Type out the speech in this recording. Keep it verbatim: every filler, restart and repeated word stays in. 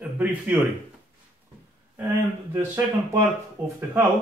A brief theory. And the second part of the hull.